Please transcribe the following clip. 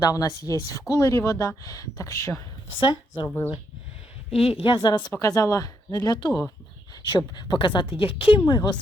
У нас є в кулері вода, так що все зробили. І я зараз показала не для того, щоб показати, які ми.